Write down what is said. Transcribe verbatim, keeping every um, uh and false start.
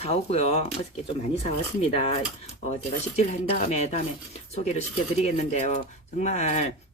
사오고요. 어저께 좀 많이 사왔습니다. 어, 제가 식재를 한 다음에 다음에 소개를 시켜드리겠는데요. 정말.